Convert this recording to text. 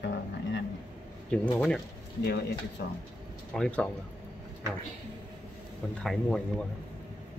ไอ้นั่นไง ถึงมวะเนี่ย เดี๋ยว F12 อ๋อ12เหรอ คนขายมวยนี่วะ